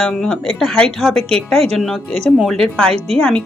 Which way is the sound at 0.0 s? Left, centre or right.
Centre.